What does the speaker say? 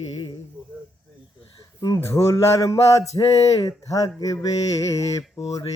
ধুলার মাঝে থাকবে পড়ে।